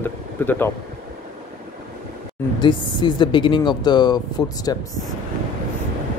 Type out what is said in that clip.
To the top. This is the beginning of the footsteps.